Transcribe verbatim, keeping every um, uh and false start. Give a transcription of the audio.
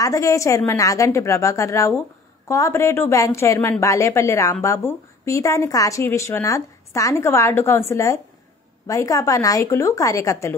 Padagaya chairman Aganti Prabhakar Rao, cooperative bank chairman Balepalli Rambabu, Pitani Kashi Vishwanath, స్థానిక ward councillor, Vaikapa నాయకులు, కార్యకర్తలు.